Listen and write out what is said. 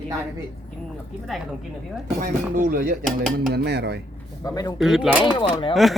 กินได้ไหมพี่ กินกินไม่ได้ก็ต้องกินนะพี่เอ้ย ทำไมมันดูเหลือเยอะจังเลยมันเหมือนไม่อร่อย ก็ไม่ต้องกิน อืดเหรอ ก็บอกแล้ว